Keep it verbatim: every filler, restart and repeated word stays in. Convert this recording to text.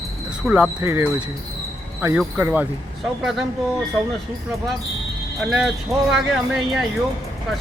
શું લાભ થઈ રહ્યો છે આ યોગ કરવાથી? સૌ પ્રથમ તો સૌને સુપ્રભાત અને છ વાગે અમે અહીંયા યોગ.